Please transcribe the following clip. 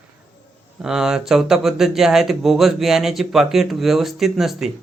चौथा पद्धत जे आहे ते बोगस बियाण्याचे पाकिट व्यवस्थित नसते.